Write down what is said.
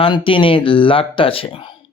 ક્રાંતિને લાગતા છે.